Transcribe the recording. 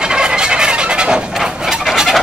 (no speech)